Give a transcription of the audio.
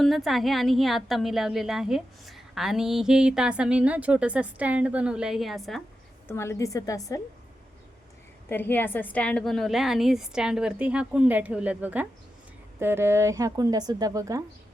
आहे आणि हे आत्ता मी लावलेलं आहे. आणि हे इथं असा मी ना छोटासा स्टँड बनवला आहे, हे असा तुम्हाला दिसत असेल. तर हे असा स्टँड बनवला आहे आणि स्टँडवरती ह्या कुंड्या ठेवल्यात बघा. तर ह्या कुंड्यासुद्धा बघा.